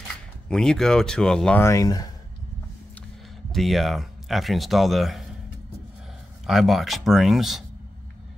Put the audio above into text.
When you go to align the, after you install the Eibach springs,